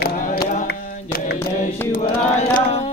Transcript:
जय जय Shivraya.